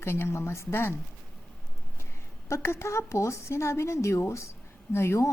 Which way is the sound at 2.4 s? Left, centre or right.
Left.